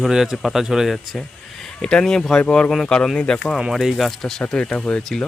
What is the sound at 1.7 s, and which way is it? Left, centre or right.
Speech, centre.